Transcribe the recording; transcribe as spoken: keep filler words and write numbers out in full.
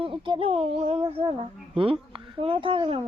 কেন মনে থাকে না? হুম। মনে থাকে না।